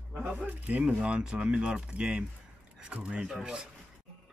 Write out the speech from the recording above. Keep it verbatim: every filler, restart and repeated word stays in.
What happened? Game is on, so let me load up the game. Let's go Rangers.